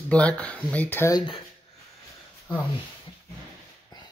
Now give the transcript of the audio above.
Black Maytag.